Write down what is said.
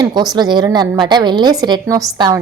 కోర్సులో చేరున్నాను అనమాట. వెళ్ళేసి రిటర్న్ వస్తా.